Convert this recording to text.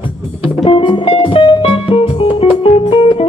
(no speech)